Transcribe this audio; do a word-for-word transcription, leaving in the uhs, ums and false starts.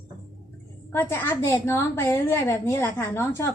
ก็จะอัปเดตน้องไปเรื่อยๆแบบนี้แหละค่ะ น้องชอบ